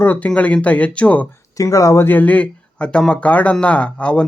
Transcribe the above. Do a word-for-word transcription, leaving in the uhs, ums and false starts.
ತಿಂಗಳಿಗಿಂತ ಹೆಚ್ಚು ತಿಂಗಳ ಅವಧಿಯಲ್ಲಿ ತಮ್ಮ ಕಾರ್ಡನ್ನು ಆ ಒಂದು.